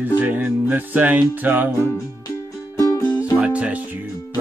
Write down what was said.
In the same tone. It's my test tube.